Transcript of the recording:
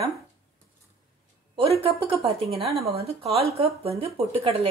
ஒரு கப்புக்கு பார்த்தீங்கன்னா நம்ம வந்து 1/4 கப் வந்து பொட்டுக்கடலை.